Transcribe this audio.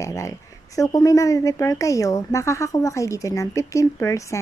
So, kung may ma-refer kayo, makakakuha kayo dito ng 15%